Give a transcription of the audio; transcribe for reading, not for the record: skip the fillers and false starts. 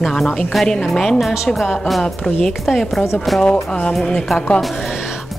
Znano. In kar je namen našega projekta, je pravzaprav nekako